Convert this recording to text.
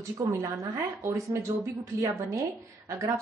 सूजी को मिलाना है और इसमें जो भी गुठलियां बने, अगर आप